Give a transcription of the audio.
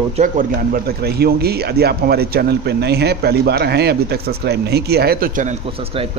रोचक और ज्ञानवर्धक रही होंगी। यदि आप हमारे चैनल पर नए हैं, पहली बार आए हैं, अभी तक सब्सक्राइब नहीं किया है तो चैनल को सब्सक्राइब।